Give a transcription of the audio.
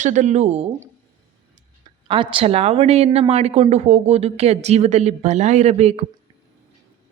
ವರ್ಷದಲ್ಲೂ ಆ ಚಲಾವಣೆಯನ್ನು ಮಾಡಿಕೊಂಡು ಹೋಗೋದಕ್ಕೆ ಆ ಜೀವದಲ್ಲಿ ಬಲ ಇರಬೇಕು.